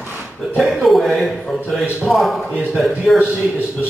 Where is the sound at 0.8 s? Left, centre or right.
Centre.